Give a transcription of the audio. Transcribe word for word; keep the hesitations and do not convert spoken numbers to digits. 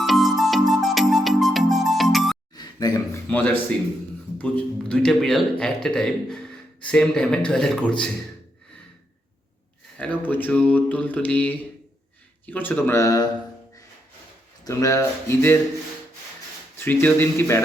দেখেন মজার সিন, দুইটা বিড়াল একটা টাইম সেম টাইমে টয়লেট করছে। হ্যালো পুচু, তুলতুলি, কি করছো তোমরা? তোমরা ঈদের তৃতীয় দিন কি বেড়া?